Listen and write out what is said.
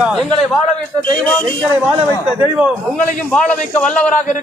எங்களை வாழ வைத்த தெய்வம், எங்களை வாழ வைத்த தெய்வம் உங்களையும் வாழ வைக்க வல்லவராக.